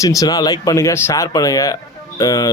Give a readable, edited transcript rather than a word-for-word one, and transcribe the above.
இருந்துச்சுன்னா லைக் பண்ணுங்கள், ஷேர் பண்ணுங்கள்.